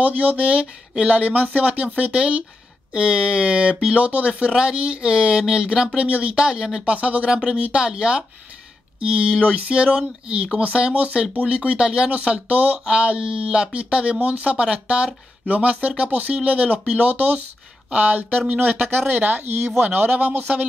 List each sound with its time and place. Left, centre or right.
0.0 s speech: right